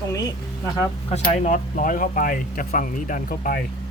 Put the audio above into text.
ตรงนี้นะครับเขาใช้น็อตร้อยเข้าไปจากฝั่งนี้ดันเข้าไป